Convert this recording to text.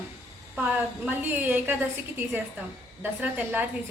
మళ్ళీ ఏకాదశికి తీసేస్తాం, దసరా తెల్లారి.